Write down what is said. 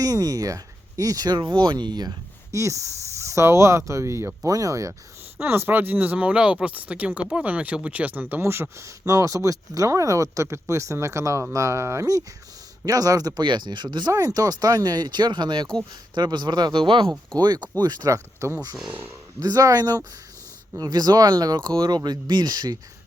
Сині є, і червоні є, і салатові є. Поняв як? Ну, насправді не замовляв просто з таким капотом, якщо бути чесним, тому що, ну, особисто для мене, от хто підписаний на канал на мій, я завжди пояснюю, що дизайн — то остання черга, на яку треба звертати увагу, коли купуєш трактор. Тому що дизайном, візуально, коли роблять більший.